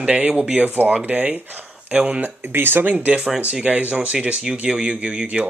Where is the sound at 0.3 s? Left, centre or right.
Centre.